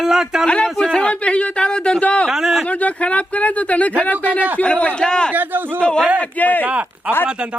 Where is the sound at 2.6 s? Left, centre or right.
Left.